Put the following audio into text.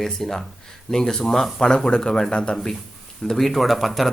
பேசினாள். நீங்க சும்மா பணம் கொடுக்க வேண்டாம் தம்பி. இந்த வீட்டோட பத்திர.